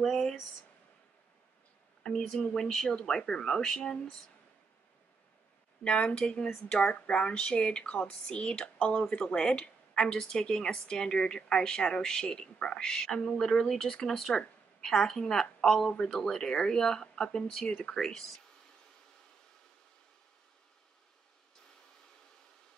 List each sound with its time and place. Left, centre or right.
0.0 s a woman's voice: centre
2.0 s a woman's voice: centre
5.9 s a woman's voice: centre